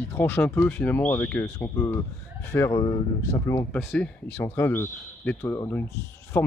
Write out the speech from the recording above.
Tranche un peu finalement avec ce qu'on peut faire simplement de passer. Ils sont en train d'être dans une forme.